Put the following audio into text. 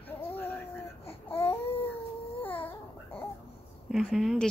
Mm-hmm. Did